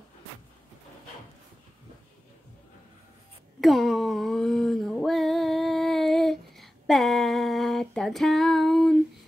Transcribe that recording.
Gone away, back downtown.